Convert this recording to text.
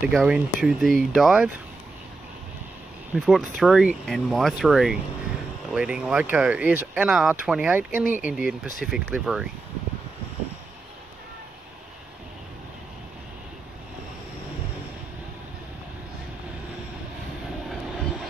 To go into the dive, we've got 3 NY3. The leading loco is NR28 in the Indian Pacific livery.